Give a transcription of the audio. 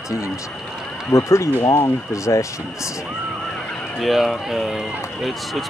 Teams were pretty long possessions. Yeah, it's.